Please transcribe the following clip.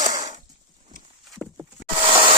(no speech)